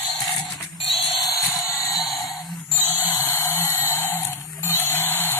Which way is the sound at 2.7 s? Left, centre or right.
Left.